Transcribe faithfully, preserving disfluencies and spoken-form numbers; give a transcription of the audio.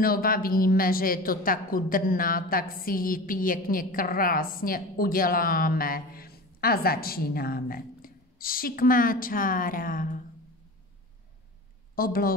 Znova víme, že je to ta kudrna, tak si ji pěkně krásně uděláme a začínáme. Šikmá čára, oblouk.